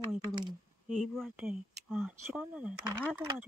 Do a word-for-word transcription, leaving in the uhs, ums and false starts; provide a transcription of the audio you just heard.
이거로 웨이브 할 때 아, 식었는데 다 사라져가지고.